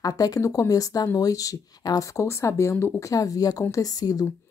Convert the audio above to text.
Até que no começo da noite ela ficou sabendo o que havia acontecido.